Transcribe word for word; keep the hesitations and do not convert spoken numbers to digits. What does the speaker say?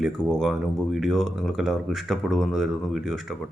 പോകാം. അതിനു മുമ്പ് വീഡിയോ നിങ്ങൾക്കെല്ലാവർക്കും ഇഷ്ടപ്പെടുമെന്ന് കരുതുന്നു. വീഡിയോ ഇഷ്ടപ്പെട്ടു.